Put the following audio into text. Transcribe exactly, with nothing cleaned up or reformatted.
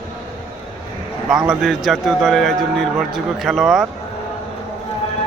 বাংলাদেশ জাতীয় দলের একজন নির্ভরযোগ্য খেলোয়াড়।